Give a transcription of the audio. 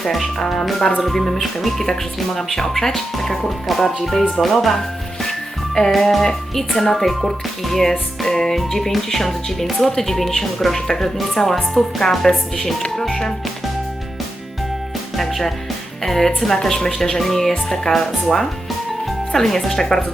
Też, a my bardzo lubimy myszkę Miki, także nie mogłam się oprzeć. Taka kurtka bardziej baseballowa. I cena tej kurtki jest 99 zł 90 groszy, także niecała stówka bez 10 groszy. Także cena też myślę, że nie jest taka zła. Wcale nie jest aż tak bardzo.